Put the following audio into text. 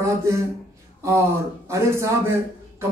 बढ़ाते हैं। और हर एक साहब है।